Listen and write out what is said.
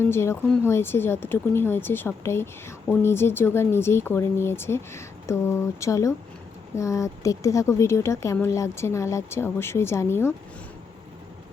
যেরকম হয়েছে, যতটুকুনি হয়েছে সবটাই ও নিজের জোগাড় নিজেই করে নিয়েছে। তো চলো দেখতে থাকো ভিডিওটা, কেমন লাগছে না লাগছে অবশ্যই জানিও।